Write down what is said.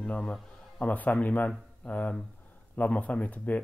You know, I'm a family man. Love my family to bits.